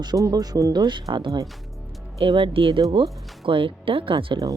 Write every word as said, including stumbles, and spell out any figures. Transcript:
অসম্ভব সুন্দর স্বাদ হয়। এবার দিয়ে দেবো কয়েকটা কাঁচা লঙ্কা।